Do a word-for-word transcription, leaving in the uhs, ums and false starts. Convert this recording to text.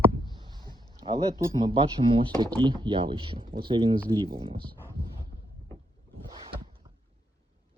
Але тут ми бачимо ось такі явища. Оце він зліва у нас.